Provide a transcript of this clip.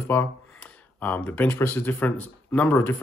Bar. The bench press is different. A number of different.